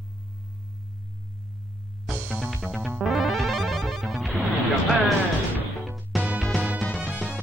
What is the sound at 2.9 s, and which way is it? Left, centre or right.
Music, centre.